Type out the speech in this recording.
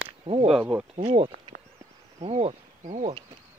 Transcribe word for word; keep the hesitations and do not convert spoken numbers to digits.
Вот, Да, вот. Вот, вот, вот.